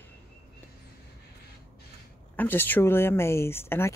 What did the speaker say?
I'm just truly amazed. And I